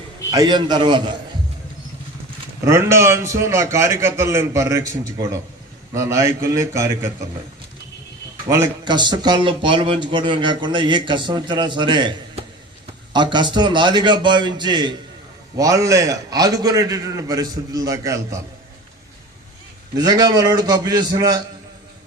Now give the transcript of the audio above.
అయిన తర్వాత రెండో అంశం, నా కార్యకర్తలు నేను పరిరక్షించుకోవడం, నా నాయకుల్ని కార్యకర్తల్ని వాళ్ళ కష్టకాలంలో పాలు పంచుకోవడమే కాకుండా ఏ కష్టం వచ్చినా సరే ఆ కష్టం నాదిగా భావించి వాళ్ళని ఆదుకునేటటువంటి పరిస్థితుల దాకా వెళ్తాను. నిజంగా మనోడు తప్పు చేసినా.